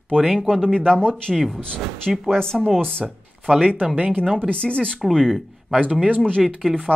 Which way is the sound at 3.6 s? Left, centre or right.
Right.